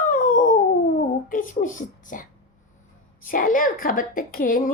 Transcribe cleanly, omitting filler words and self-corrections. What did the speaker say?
কিশমিশের চা। চলো খাবারটা খেয়ে।